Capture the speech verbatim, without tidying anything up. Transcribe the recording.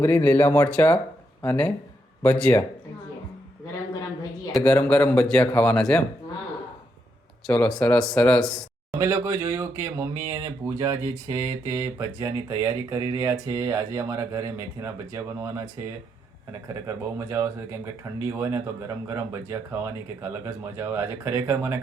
ડુંગળી, લીલા મરચાં અને ભજીયા. ભજીયા, ગરમ ગરમ ભજીયા. ગરમ ગરમ ભજીયા ખાવાના છે એમ? હા. ચલો, સરસ સરસ. અમે લોકોએ જોયું કે મમ્મી અને પૂજા જે છે તે ભજીયાની તૈયારી કરી રહ્યા છે. આજે અમારા ઘરે મેથીના ભજીયા બનવાના છે અને ખરેખર બહુ મજા આવશે, કેમ કે ઠંડી હોય ને તો ગરમ ગરમ ભજીયા ખાવાની કંઈક અલગ જ મજા આવે. આજે ખરેખર મને.